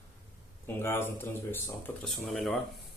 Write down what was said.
Com gás na transversal para tracionar melhor.